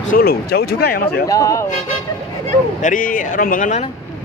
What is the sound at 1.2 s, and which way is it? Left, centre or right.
Speech, centre.